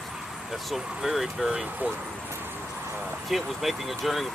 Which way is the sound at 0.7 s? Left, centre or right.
Centre.